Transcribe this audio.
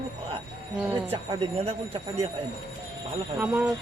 হ্যাঁ। চাপা দিয়ে, গাঁদা ফুল চাপা দিয়ে হয় না, ভালো হয়। আমার।